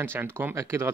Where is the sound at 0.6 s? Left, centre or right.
Right.